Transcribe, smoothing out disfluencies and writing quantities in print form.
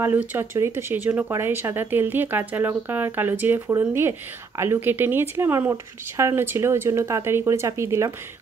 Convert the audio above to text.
আলুর চচ্চড়ি। তো সেই জন্য কড়াইয়ে সাদা তেল দিয়ে কাঁচা লঙ্কা আর কালো জিরে ফোড়ন দিয়ে আলু কেটে নিয়েছিলাম, আর মটরশুঁটি ছাড়ানো ছিল, ওই জন্য তাড়াতাড়ি করে চাপিয়ে দিলাম।